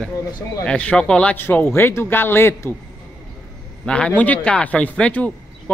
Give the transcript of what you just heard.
Nós estamos lá, É Chocolate Show, o rei do galeto. Na Raimundo de Castro, ó, em frente ao